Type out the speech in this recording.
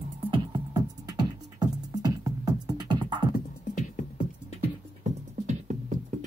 (no speech)